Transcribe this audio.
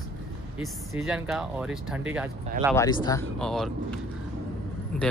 इस सीज़न का और इस ठंडी का आज पहला बारिश था। और।